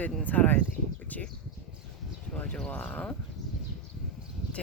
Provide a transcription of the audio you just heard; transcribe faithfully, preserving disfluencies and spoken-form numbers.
살아야 돼. 그치? 좋아, 좋아.